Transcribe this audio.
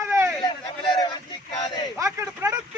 தமிழரை வஞ்சிக்காதே. வாக்கெடுப்பு நடத்து.